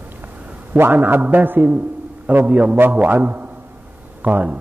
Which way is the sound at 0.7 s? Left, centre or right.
Right.